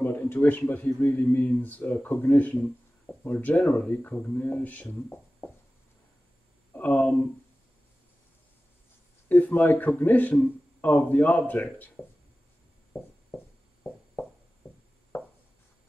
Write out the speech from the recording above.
About intuition, but he really means cognition more generally, cognition. If my cognition of the object